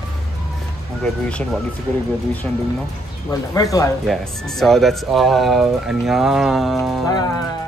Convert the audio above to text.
Ang graduation, wag siguro yung graduation dun, no? Wala. Virtual. Yes. So that's all. Annyeong. Bye.